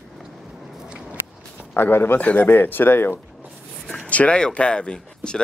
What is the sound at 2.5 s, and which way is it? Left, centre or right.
Speech, left.